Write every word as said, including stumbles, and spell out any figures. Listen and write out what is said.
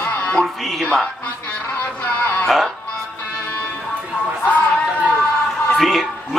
Qul fihima ah fii.